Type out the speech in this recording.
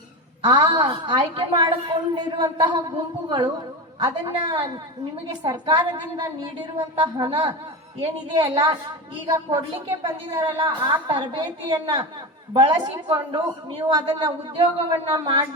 ಆ ಆಯ್ಕೆ ಮಾಡಿಕೊಂಡಿರುವಂತಹ ಗುಂಪುಗಳು ಅದನ್ನ ನಿಮಗೆ ಸರ್ಕಾರದಿಂದ ನೀಡಿರುವಂತಹ ಹಣ ಏನಿದೆಯಲ್ಲ, ಈಗ ಕೊಡ್ಲಿಕ್ಕೆ ಬಂದಿದಾರಲ್ಲ, ಆ ತರಬೇತಿಯನ್ನ ಬಳಸಿಕೊಂಡು ನೀವು ಅದನ್ನ ಉದ್ಯೋಗವನ್ನ.